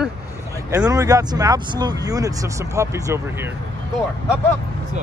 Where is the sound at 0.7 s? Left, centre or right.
Centre.